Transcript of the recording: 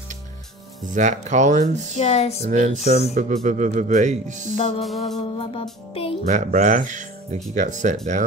Zach Collins. Just and then some base. Matt Brash. I think he got sent down.